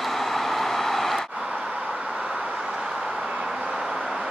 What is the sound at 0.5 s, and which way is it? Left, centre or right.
Vehicle, centre.